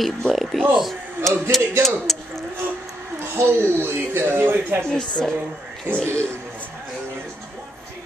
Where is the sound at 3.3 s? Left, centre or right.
Right.